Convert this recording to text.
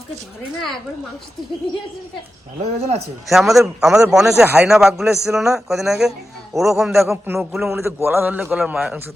ধরে না, একবার মাংস তুলে নিয়ে আসবে। ভালো ওজন আছে। সে আমাদের বনে যে হাইনা বাঘগুলো এসেছিল না কদিন আগে, ওরকম দেখো নখগুলো মনে হচ্ছে গলা ধরলে গলার মাংস।